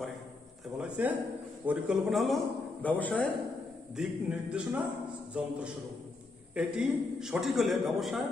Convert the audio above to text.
তাই বলা হয়েছে পরিকল্পনা হলো ব্যবসায়ের দিক নির্দেশনা যন্ত্রস্বরূপ। এটি সঠিক হলে ব্যবসায়।